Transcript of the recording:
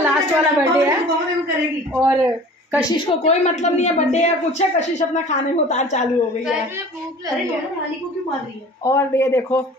Last वाला birthday है और कशिश को कोई मतलब नहीं है बर्थडे या कुछ है, कशिश अपना खाने में उतार चालू हो गई है। को क्यों मार रही है? और ये देखो।